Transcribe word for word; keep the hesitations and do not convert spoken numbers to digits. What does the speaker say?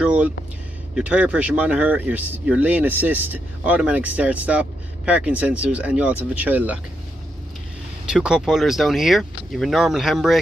Your tire pressure monitor, your, your lane assist, automatic start stop, parking sensors, and you also have a child lock. Two cup holders down here. You have a normal handbrake.